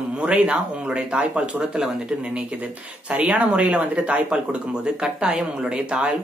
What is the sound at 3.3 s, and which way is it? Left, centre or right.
Speech, right.